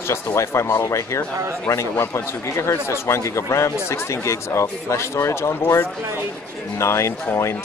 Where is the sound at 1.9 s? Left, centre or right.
Left.